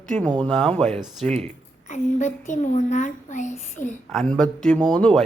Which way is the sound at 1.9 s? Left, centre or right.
Left.